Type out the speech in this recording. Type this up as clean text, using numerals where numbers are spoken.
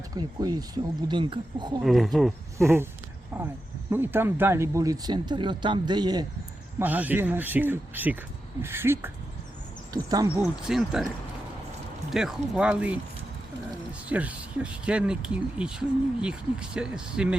Якої з цього будинка походить. Ай. Ну і там далі були цвинтарі, от там, де є магазин Шик, шик, шик. Шик, то там був цвинтар, де ховали священників і членів їхніх сімей.